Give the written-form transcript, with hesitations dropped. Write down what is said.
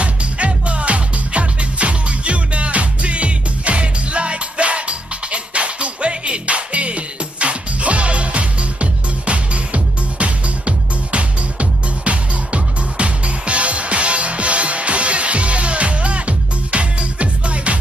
Whatever happened to unity? It's like that, and that's the way it is. You can see a lot in this life.